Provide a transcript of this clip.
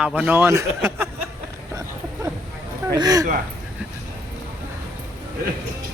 าวพนอน ไปดีกว่า.